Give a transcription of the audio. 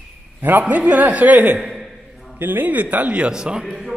Renato nem viu, né? Chega aí, Rê. Ele nem viu, tá ali, ó, só.